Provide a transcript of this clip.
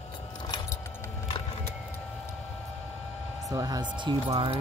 So it has two bars.